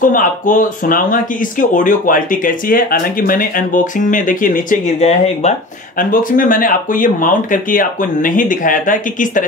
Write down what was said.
को मैं आपको सुनाऊंगा कि इसकी ऑडियो क्वालिटी कैसी है। हालांकि मैंने अनबॉक्सिंग में देखिए नीचे गिर गया है एक बार, अनबॉक्सिंग में मैंने आपको ये माउंट करके आपको नहीं दिखाया था कि किस तरह।